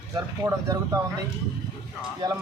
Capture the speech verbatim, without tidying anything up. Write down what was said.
జరుపుకోవడం జరుగుతూ ఉంది. ఇలా.